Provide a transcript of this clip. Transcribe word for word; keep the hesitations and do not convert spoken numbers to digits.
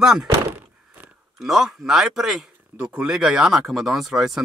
Dan. No, najprej do kolega Jana, ki ima danes rojsten.